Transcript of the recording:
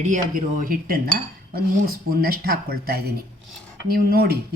ರೆಡಿಯಾಗಿರೋ ಹಿಟ್ಟನ್ನು ಒಂದು 3 ಸ್ಪೂನ್ನಷ್ಟು ಹಾಕ್ಕೊಳ್ತಾ ಇದ್ದೀನಿ. ನೀವು ನೋಡಿ.